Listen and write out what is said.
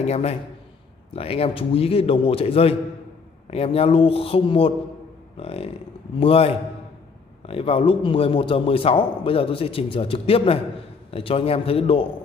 Anh em này. Đấy, anh em chú ý cái đồng hồ chạy dây anh em nha, lô 01 đấy, 10 đấy, vào lúc 11 giờ 16. Bây giờ tôi sẽ chỉnh sửa trực tiếp này để cho anh em thấy độ.